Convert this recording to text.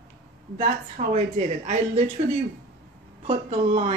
That's how I did it. I literally put the line.